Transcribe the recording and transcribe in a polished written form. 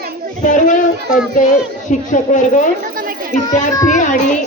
सर्व त्यांचे शिक्षक वर्ग, विद्यार्थी आणि.